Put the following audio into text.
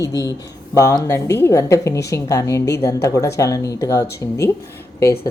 ఇది బాగుందండి, అంటే ఫినిషింగ్ కానివ్వండి, ఇదంతా కూడా చాలా నీట్గా వచ్చింది ఫేసెస్.